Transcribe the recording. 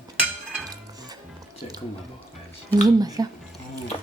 조금만 먹어봐야지. 무슨 맛이야?